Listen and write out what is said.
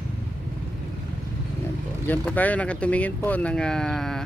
Yan po. Diyan po tayo nakatumingin po ng